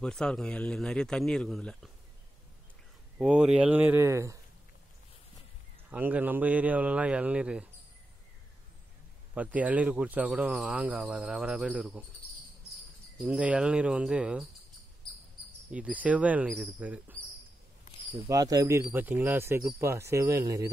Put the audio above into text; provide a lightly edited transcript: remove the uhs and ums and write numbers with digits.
பெருசாக இருக்கும் இளநீர், நிறைய தண்ணி இருக்கும் இதில். ஒவ்வொரு இளநீர் அங்கே நம்ம ஏரியாவிலலாம் இளநீர் 10 இளநீர் குடித்தா கூட ஆங்க ஆகாது, ரவ ரவேன்னு இருக்கும். இந்த இளநீர் வந்து இது செவ்வாய் இளநீர் இது பேர். இது பார்த்தா எப்படி இருக்குது பார்த்தீங்களா, செகுப்பாக செவ்வாய் இளநீர்.